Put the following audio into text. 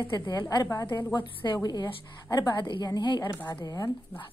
د 4 د وتساوي إيش؟ 4 د، يعني هي 4 د، لحظة.